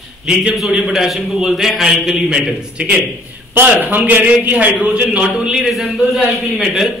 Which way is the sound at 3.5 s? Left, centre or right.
Right.